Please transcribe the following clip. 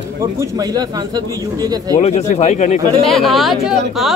और कुछ महिला सांसद भी यूपीए के वो लोग जस्टिफाई करने की मैं आज आप।